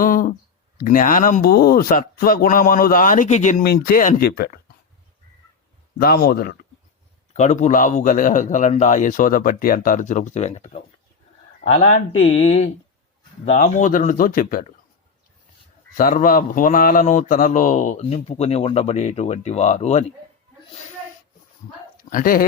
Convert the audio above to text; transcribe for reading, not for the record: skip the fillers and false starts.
జ్ఞానంబు సత్వగుణమనుదానికి జన్మించే అని చెప్పాడు దామోదరుడు. కడుపు లావు గలండా యశోద పట్టి అంటారు తిరుపతి వెంకటకవులు. అలాంటి దామోదరునితో చెప్పాడు, సర్వ భువనాలను తనలో నింపుకొని ఉండబడేటువంటి వారు అని. అంటే.